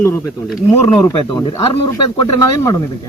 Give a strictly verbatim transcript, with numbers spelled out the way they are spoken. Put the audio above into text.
ಮೂರ್ನೂರು ರೂಪಾಯಿ ತಗೊಂಡಿರಿ. ಆರ್ನೂರು ರೂಪಾಯಿ ಕೊಟ್ರೆ ನಾವೇನ್ ಮಾಡೋಣ ಇದಕ್ಕೆ?